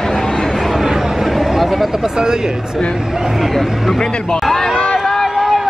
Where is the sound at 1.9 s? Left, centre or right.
Centre.